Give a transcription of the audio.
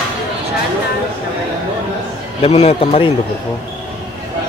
Deme una de tamarindo, por favor.